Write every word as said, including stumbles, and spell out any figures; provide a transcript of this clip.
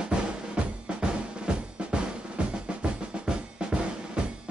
(no speech)